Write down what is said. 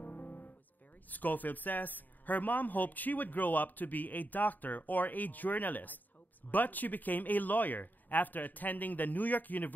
Scofield says her mom hoped she would grow up to be a doctor or a journalist, but she became a lawyer after attending the New York University.